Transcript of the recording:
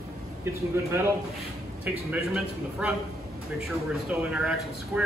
Get some good metal, take some measurements from the front, make sure we're installing our axle square.